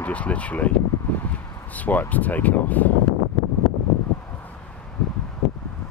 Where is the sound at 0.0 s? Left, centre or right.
Left.